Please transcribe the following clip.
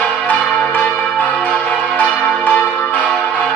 (no speech)